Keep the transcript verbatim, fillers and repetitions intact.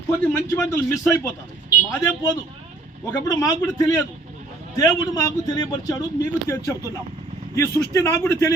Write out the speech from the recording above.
కొన్ని మంచి మాటలు మిస్ అయిపోతారు. మాదే పోదు. ఒకప్పుడు మాకు కూడా తెలియదు, దేవుడు మాకు తెలియపరిచాడు, మీకు తె- చెప్తున్నాం. ఈ సృష్టి నాకు కూడా తెలియదు.